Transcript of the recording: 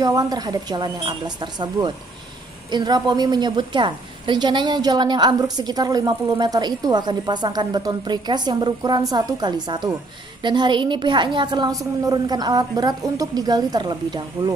Terhadap jalan yang amblas tersebut. Indra Pomi menyebutkan, rencananya jalan yang ambruk sekitar 50 meter itu akan dipasangkan beton precast yang berukuran 1x1. Dan hari ini pihaknya akan langsung menurunkan alat berat untuk digali terlebih dahulu.